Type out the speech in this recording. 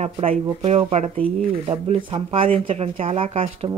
అప్పుడు అవి ఉపయోగపడతాయి. డబ్బులు సంపాదించడం చాలా కష్టము.